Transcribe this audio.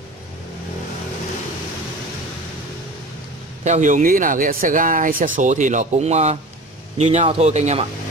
Theo Hiếu nghĩ là cái xe ga hay xe số thì nó cũng như nhau thôi các anh em ạ.